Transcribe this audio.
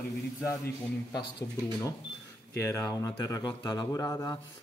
Utilizzati con impasto bruno, che era una terracotta lavorata.